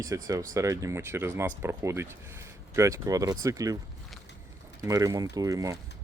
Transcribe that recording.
Місяця в середньому через нас проходить 5 квадроциклів. Ми ремонтуємо.